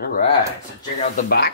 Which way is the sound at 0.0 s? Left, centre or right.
Left.